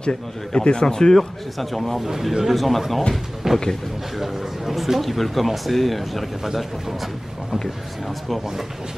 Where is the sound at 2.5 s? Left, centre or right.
Centre.